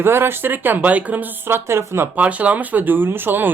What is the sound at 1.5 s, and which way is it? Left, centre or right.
Speech, right.